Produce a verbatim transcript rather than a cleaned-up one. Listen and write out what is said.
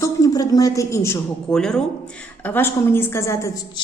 Наступні предмети іншого кольору. Важко мені сказати,